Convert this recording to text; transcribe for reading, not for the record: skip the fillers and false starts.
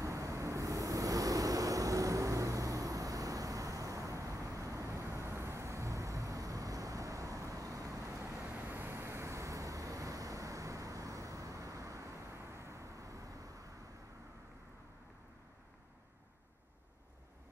(no speech)